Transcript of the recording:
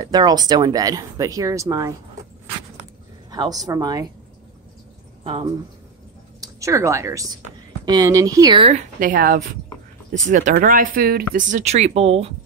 They're all still in bed, but here's my house for my sugar gliders. And in here they have, this is got their dry food. This is a treat bowl.